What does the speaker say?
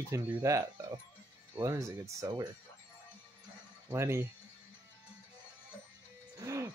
Can do that, though. Lenny's a good sewer. Lenny.